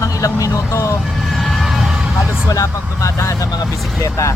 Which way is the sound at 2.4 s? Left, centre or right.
Left.